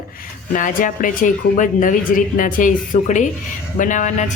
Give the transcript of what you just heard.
અને આજે આપણે છે એ ખૂબ જ નવી જ રીતના છે એ સુખડી બનાવવાના છે.